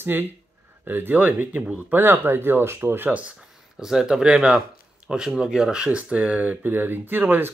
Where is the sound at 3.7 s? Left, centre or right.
Centre.